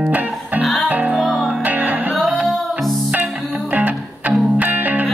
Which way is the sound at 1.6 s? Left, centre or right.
Right.